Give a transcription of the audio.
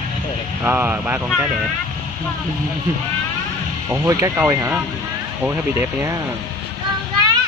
Rồi, ba con cá đẹp. Ôi cá coi hả? Ôi hơi bị đẹp nha.